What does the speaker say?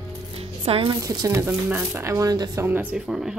Sorry my kitchen is a mess. I wanted to film this before my